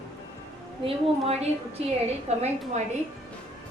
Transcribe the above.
ನೀವು ಮಾಡಿ ರುಚಿ ಹೇಳಿ, ಕಮೆಂಟ್ ಮಾಡಿ.